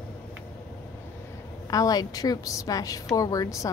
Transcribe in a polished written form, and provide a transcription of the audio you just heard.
Allied troops smash forward some